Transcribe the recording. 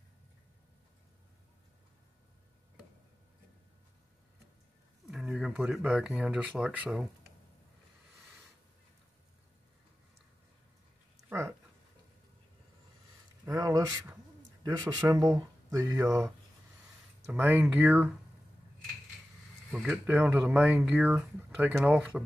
And you can put it back in just like so. Right. Now let's disassemble the main gear. We'll get down to the main gear, taking off the